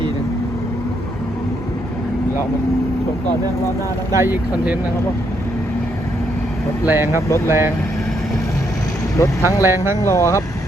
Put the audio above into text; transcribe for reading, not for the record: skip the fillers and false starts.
หนึ่ง เรามันชมต่อเนื่องรอบหน้าต้องได้อีกคอนเทนต์นะครับผม รถแรงครับรถแรง รถทั้งแรงทั้งรอครับ